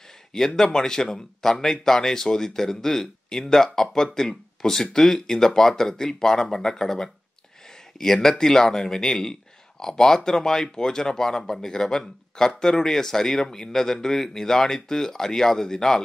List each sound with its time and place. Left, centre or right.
0.6 s speech: centre